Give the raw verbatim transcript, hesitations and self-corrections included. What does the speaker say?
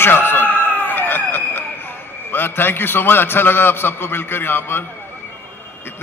Sorry. Thank you so much. अच्छा लगा आप सबको मिलकर यहाँ पर।